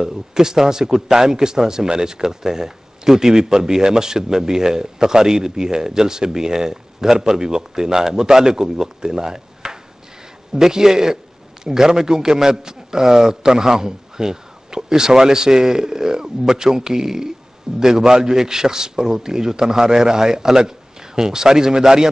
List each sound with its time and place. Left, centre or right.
0.0 s a man's voice: centre